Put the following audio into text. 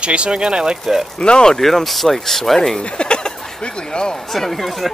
Chase him again? I like that. No, dude, I'm just like sweating. Quickly, no.